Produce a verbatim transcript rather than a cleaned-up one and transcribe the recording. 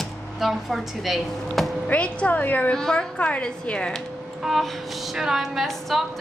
Done for today. Rachel, your report card is here. Oh, shoot, I messed up.